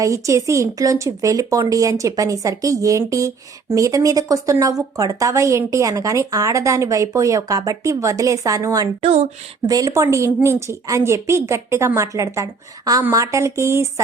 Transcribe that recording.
దయచేసి ఇంట్లోంచి వెళ్ళిపోండి అని చెప్పనేసరికి, ఏంటి మీద మీదకొస్తున్నావు, కొడతావా ఏంటి అనగానే, ఆడదాని అయిపోయావు కాబట్టి వదిలేశాను అంటూ వెళ్ళిపోండి ఇంటి నుంచి అని చెప్పి గట్టిగా మాట్లాడతాడు. ఆ మాటలకి